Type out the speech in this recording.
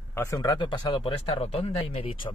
Hace un rato he pasado por esta rotonda y me he dicho,